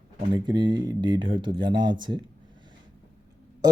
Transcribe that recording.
অনেকেরই ডিড হয়তো জানা আছে।